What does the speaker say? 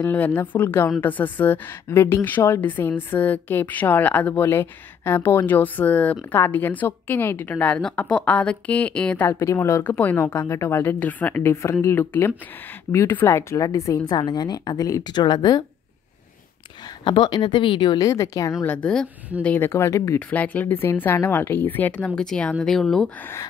വരുന്ന full gown dresses, wedding shawl designs, cape shawl, അതുപോലെ പോഞ്ചോസ്, cardigans ഒക്കെ ഞാൻ ഇട്ടിട്ടുണ്ടായിരുന്നു. അപ്പോൾ അതൊക്കെ താല്പര്യമുള്ളവർക്ക് പോയി നോക്കാം കേട്ടോ. വളരെ ഡിഫറെൻറ്റ് ലുക്കിലും ബ്യൂട്ടിഫുൾ ആയിട്ടുള്ള ഡിസൈൻസാണ് ഞാൻ അതിൽ ഇട്ടിട്ടുള്ളത്. അപ്പോൾ ഇന്നത്തെ വീഡിയോയിൽ ഇതൊക്കെയാണുള്ളത്. ഇതൊക്കെ വളരെ ബ്യൂട്ടിഫുൾ ആയിട്ടുള്ള ഡിസൈൻസാണ്. വളരെ ഈസി ആയിട്ട് നമുക്ക് ചെയ്യാവുന്നതേ ഉള്ളൂ.